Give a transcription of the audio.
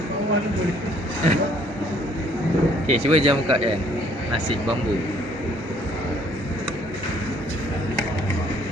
Okey, cuba jam buka kan. Nasi bambu.